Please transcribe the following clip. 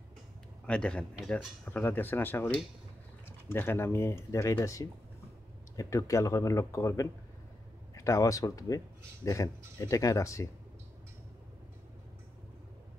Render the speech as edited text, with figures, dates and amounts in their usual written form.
এই দেখেন, এটা আপনারা দেখছেন আশা করি। দেখেন আমি দেখাই যাচ্ছি, একটু খেয়াল করবেন, লক্ষ্য করবেন, একটা আওয়াজ করতে হবে। দেখেন এটা এখানে রাখছি।